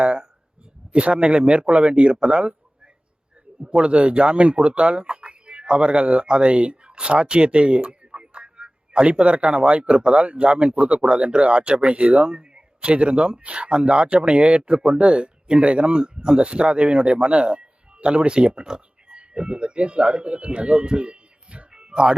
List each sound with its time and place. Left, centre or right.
0.0 s a man's voice: right
2.1 s a sound: right
3.7 s a man's voice: right